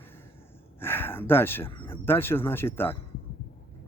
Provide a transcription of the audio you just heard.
Дальше. Дальше, значить, так.